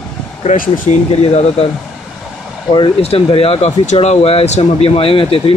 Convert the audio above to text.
Crush machine के लिए ज़्यादातर। और इस टाइम दरिया काफ़ी चढ़ा हुआ है। इस टाइम अभी हम आए हुए हैं तेतरी।